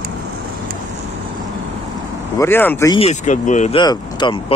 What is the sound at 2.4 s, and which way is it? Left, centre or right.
Speech, centre.